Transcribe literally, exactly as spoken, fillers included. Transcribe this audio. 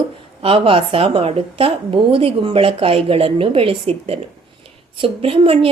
ಆವಾಸ ಮಾಡುತ್ತಾ ಬೂದಿಗುಂಬಳಕಾಯಿಗಳನ್ನು ಬೆಳೆಸಿದ್ದನು. ಸುಬ್ರಹ್ಮಣ್ಯ.